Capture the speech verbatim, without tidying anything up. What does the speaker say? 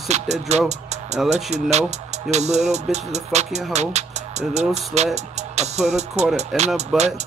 Sit there, dro, and I let you know your little bitch is a fucking hoe. A little slut. I put a quarter in her butt.